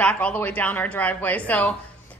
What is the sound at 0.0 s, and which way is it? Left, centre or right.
A woman's voice, centre.